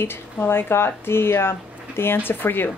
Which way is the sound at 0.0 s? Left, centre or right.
Left.